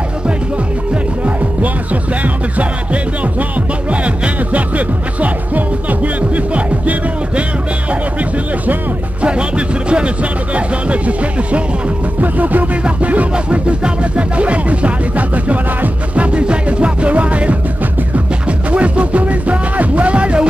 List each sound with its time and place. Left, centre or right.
3.9 s music: right
12.2 s music: right
18.7 s music: right